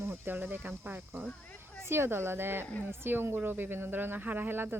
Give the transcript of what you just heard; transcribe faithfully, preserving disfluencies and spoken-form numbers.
Muhutte olode ekkan parkot siyot olode sigon guro bibinno doronor hara heladon.